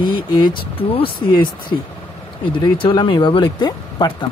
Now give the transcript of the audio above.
CH2 CH3, এই দুটো ইচ্ছে করলে আমি এভাবে লিখতে পারতাম।